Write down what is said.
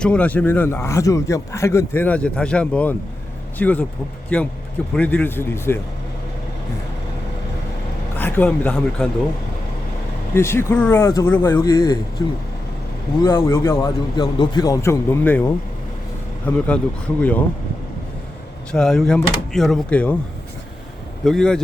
요청을 하시면은 아주 그냥 밝은 대낮에 다시 한번 찍어서 그냥 보내드릴 수도 있어요. 예. 깔끔합니다. 화물칸도. 이게 실크로라서 그런가 여기 지금 위하고 여기하고 아주 그냥 높이가 엄청 높네요. 화물칸도 크고요. 자, 여기 한번 열어볼게요. 여기가.